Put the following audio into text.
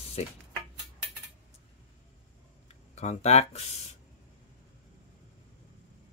See. Contacts.